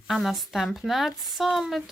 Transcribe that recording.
A następne, co my